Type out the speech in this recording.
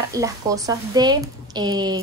Las cosas de